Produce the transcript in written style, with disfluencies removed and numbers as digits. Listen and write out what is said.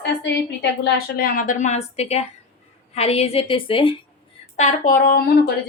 আস্তে এই পিঠাগুলো আসলে আমাদের মাঝ থেকে হারিয়ে যেতেছে। তারপরও মনে করি।